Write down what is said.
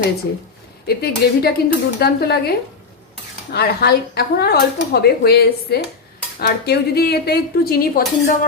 হয়েছে। এতে গ্রেভিটা কিন্তু দুর্দান্ত লাগে। আর এখন আর অল্প হবে, হয়ে এসছে। আর কেউ যদি এতে একটু চিনি পছন্দ